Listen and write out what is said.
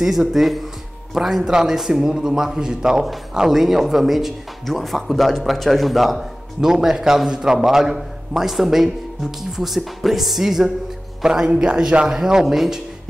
Precisa ter para entrar nesse mundo do marketing digital, além, obviamente, de uma faculdade para te ajudar no mercado de trabalho, mas também do que você precisa para engajar realmente.